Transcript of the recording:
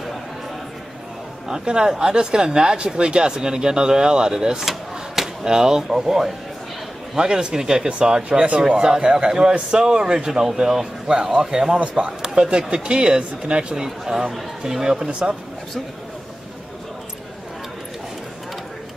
I'm just gonna magically guess I'm gonna get another L out of this. L. Oh boy. Am I just gonna get Cassandra? Yes, you are. Okay. You are so original, Bill. Well, okay, I'm on the spot. But the key is you can actually, can you open this up? Absolutely.